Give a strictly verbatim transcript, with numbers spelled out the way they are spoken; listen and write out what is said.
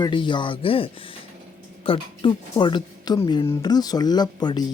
படியாக கட்டுப்படுத்தும் என்று சொல்லப்படுகிறது.